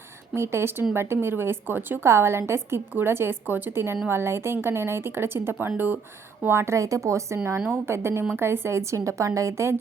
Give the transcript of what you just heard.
మీ టేస్ట్ని బట్టి మీరు వేసుకోవచ్చు, కావాలంటే స్కిప్ కూడా చేసుకోవచ్చు తినని వాళ్ళైతే. ఇంకా నేనైతే ఇక్కడ చింతపండు వాటర్ అయితే పోస్తున్నాను. పెద్ద నిమ్మకాయ సైజు చింతపండు అయితే.